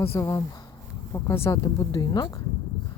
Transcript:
Вам показати будинок.